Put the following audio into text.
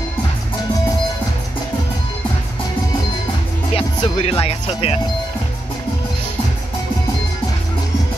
प्याच्च बुरी लागेको छ त्यहाँ।